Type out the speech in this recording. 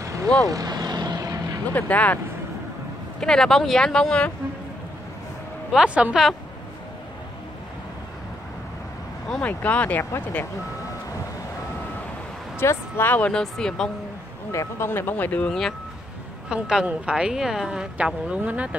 Wow, look at that. Cái này là bông gì anh? Bông blossom phải không? Oh my God, đẹp quá trời đẹp luôn. Just flower no see. Bông, bông đẹp quá, bông này bông ngoài đường nha. Không cần phải trồng luôn á, nó tự.